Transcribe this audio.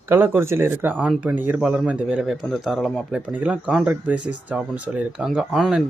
கள்ளக்குறிச்சியில் இருக்கிற ஆண் பெண் இருபாலருமே இந்த வேலைவாய்ப்பு வந்து தாராளமாக அப்ளை பண்ணிக்கலாம். கான்ட்ராக்ட் பேசிஸ் ஜாப்னு சொல்லியிருக்காங்க. ஆன்லைன்.